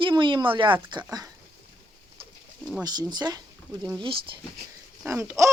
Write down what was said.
І мої малятка. Мощінця, будемо їсти. Там. О,